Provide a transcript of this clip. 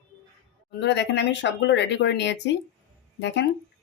বন্ধুরা দেখেন, আমি সবগুলো রেডি করে নিয়েছি। দেখেন।